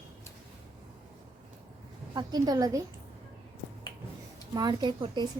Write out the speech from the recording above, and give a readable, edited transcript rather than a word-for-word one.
పక్కింటి వాళ్ళది మామిడికాయ కొట్టేసి.